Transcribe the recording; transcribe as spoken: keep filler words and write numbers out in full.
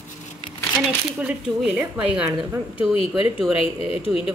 ഞാൻ X equal to ടൂയിൽ Y കാണുന്നു. അപ്പം two equal to rai two into.